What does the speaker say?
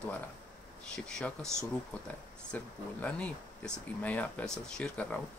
द्वारा शिक्षा का स्वरूप होता है, सिर्फ बोलना नहीं, जैसे कि मैं यहाँ पे ऐसा शेयर कर रहा हूँ।